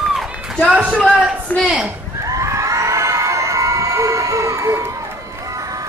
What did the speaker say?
Joshua Smith.